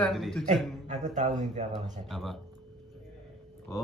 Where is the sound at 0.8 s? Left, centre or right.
Right.